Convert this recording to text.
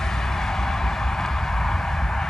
(no speech)